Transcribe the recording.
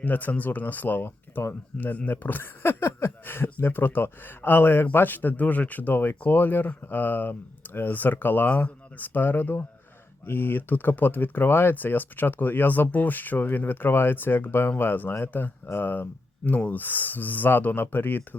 Нецензурне слово. То не про то. Але, як бачите, дуже чудовий колір, зеркала спереду. І тут капот відкривається. Я спочатку забув, що він відкривається як BMW, знаєте. Ну, ззаду наперед.